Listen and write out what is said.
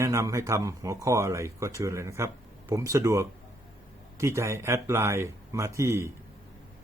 นะนำให้ทำหัวข้ออะไรก็เชิญเลยนะครับ ผมสะดวก ที่จะให้แอดไลน์มาที่